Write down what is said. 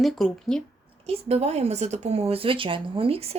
Не крупні. І збиваємо за допомогою звичайного міксера.